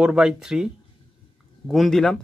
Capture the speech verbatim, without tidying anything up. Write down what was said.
Four by three গুণ দিলাম।